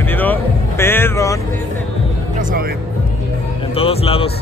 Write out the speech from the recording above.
Contenido perrón. Ya saben. En todos lados.